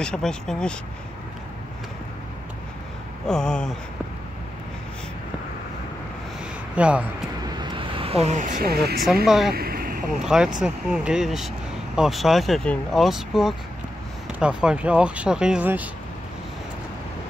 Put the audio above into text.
Sicher bin ich mir nicht. Ja. Und im Dezember, am 13. gehe ich auf Schalke gegen Augsburg. Da freue ich mich auch schon riesig.